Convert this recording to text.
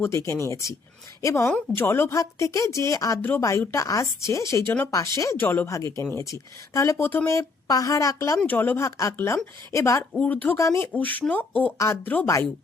এঁকে নিয়েছি এবং জলভাগ থেকে যে আর্দ্র বায়ুটা আসছে সেই জন্য পাশে জলভাগ এঁকে নিয়েছি। তাহলে প্রথমে পাহাড় আঁকলাম, জলভাগ আঁকলাম। এবার ঊর্ধ্বগামী উষ্ণ ও আর্দ্র বায়ু।